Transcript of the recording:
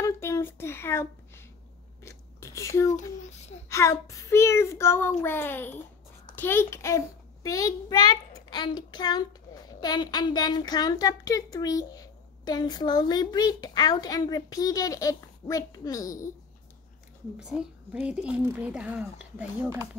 Things to help fears go away. Take a big breath and count then count up to 3. Then slowly breathe out and repeated it with me. See, breathe in, breathe out. The yoga.